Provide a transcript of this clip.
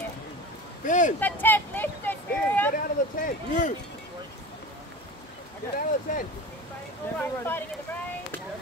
Ben! The tent lifted, Miriam. Get out of the tent. Move. Get out of the tent. All right, fighting in the rain.